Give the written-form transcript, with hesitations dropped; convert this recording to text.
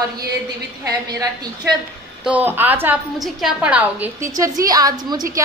और ये दिवित है मेरा टीचर। तो आज आप मुझे क्या पढ़ाओगे टीचर जी? आज मुझे क्या